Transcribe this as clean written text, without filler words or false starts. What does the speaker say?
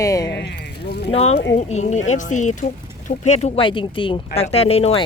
น้องอุ๋งอิ๋งนี่ FC ทุกเพศทุกวัยจริง ๆ ตั้งแต่น้อยๆ